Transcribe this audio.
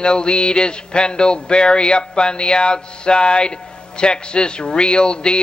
The lead is Pendlebury up on the outside. Texas Real Deal.